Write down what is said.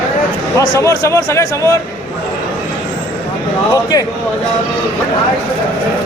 हा, समोर समोर, सगळे समोर. ओके.